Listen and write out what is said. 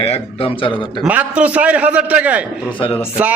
একদম 4000 টাকা। মাত্র 4000 টাকায়। মাত্র 4000 টাকা।